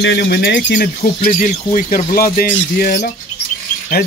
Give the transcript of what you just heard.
لهم هنايا كاين هاد ال couple ديال الكويكر ب l'ADN ديالها. هاد.